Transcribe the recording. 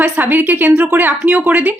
হয় সাবিরকে কেন্দ্র করে আপনিও করে দিন।